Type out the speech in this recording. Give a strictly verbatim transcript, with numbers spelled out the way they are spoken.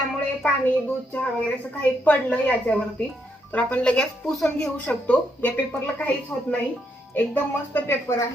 त्यामुळे पाणी, दूध, चहा वगैरे असं काही पडलं याच्यावरती तर आपण लगेच पुसून घेऊ शकतो. या पेपरला काहीच होत नाही, एकदम मस्त पेपर आहे.